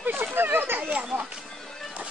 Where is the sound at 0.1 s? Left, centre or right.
Right.